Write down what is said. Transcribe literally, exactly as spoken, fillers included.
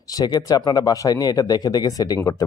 সেক্ষেত্রে আপনারা বাসায় নিয়ে এটা দেখে দেখে সেটিং করতে।